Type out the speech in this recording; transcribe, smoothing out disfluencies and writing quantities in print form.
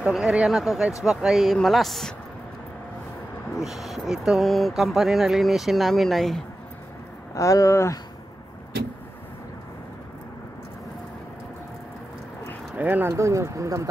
Itong area na to, ka-HVAC, ay malas. Itong company na linisin namin ay ayan, nandun yung Kingdom.